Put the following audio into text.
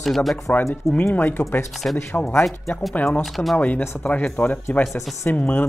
Vocês da Black Friday. O mínimo aí que eu peço pra você é deixar o like e acompanhar o nosso canal aí nessa trajetória que vai ser essa semana.